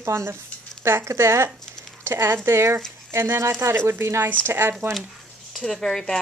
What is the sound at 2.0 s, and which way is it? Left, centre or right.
Speech, right.